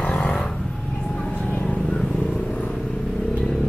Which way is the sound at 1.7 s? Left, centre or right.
Centre.